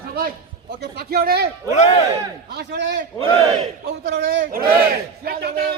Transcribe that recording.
সবাই ওকে, পাখি ওড়ে, হাঁস ওড়ে, কবুতর ওড়ে, শিয়াল ওড়ে।